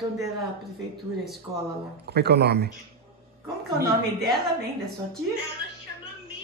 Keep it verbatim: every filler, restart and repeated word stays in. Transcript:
Onde era a prefeitura, a escola lá. Como é que é o nome? Como que é o nome dela, vem, da sua tia? Ela chama.